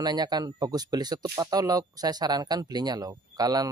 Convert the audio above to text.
Menanyakan bagus beli setup atau lauk, saya sarankan belinya lauk. Karena